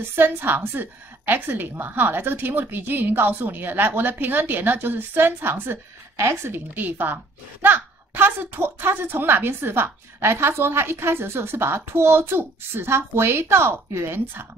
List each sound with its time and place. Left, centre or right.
0.1 s a woman's voice: right